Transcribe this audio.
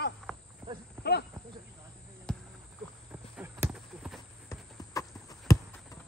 하나.